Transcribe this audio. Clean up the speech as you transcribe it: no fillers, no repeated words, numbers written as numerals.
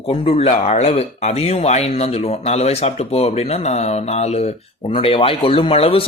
கொண்டுள்ள அளவு, அதையும் வாயின்னு தான் சொல்லுவோம். 4 வாய் சாப்பிட்டு போ அப்படின்னா 4 உன்னுடைய வாய் கொள்ளும் அளவு.